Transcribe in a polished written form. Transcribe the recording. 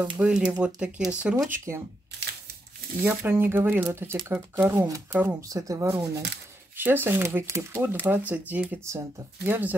Были вот такие сырочки. Я про них говорила, вот эти как карум с этой вороной. Сейчас они в Икее по 29 центов. Я взяла.